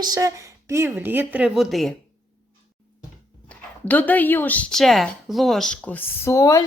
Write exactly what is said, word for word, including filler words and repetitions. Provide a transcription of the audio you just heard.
Пів літри води. Додаю ще ложку солі.